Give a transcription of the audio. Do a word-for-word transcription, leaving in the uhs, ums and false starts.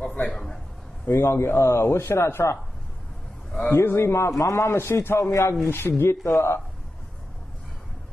What flavor, man? We gonna get uh what should I try? Uh, Usually my, my mama, she told me I should get the uh,